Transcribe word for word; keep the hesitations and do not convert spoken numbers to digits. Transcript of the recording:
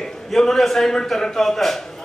ये उन्होंने असाइनमेंट कर रखा होता है।